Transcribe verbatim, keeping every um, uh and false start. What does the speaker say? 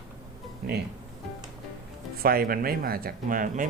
นี่ ไฟมันไม่มาจากมาไม่